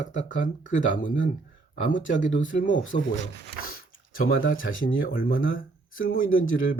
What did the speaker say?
딱딱한 그 나무는 아무짝에도 쓸모없어 보여. 저마다 자신이 얼마나 쓸모있는지를.